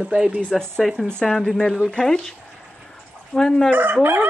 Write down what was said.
The babies are safe and sound in their little cage. When they were born,